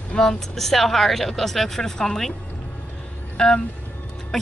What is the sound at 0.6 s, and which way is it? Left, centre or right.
Speech, centre.